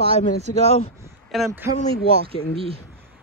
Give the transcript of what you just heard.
5 minutes ago, and I'm currently walking. The